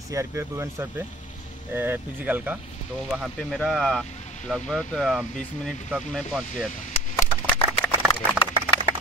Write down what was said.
CRPF Bhubaneswar पे physical का, तो वहाँ पे मेरा लगभग 20 मिनट तक मैं पहुँच गया था।